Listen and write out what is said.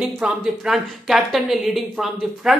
From the front, captain ने leading from the front.